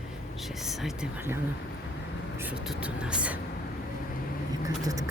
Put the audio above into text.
Ще зайдемо гляну, що тут у нас. Яка тут.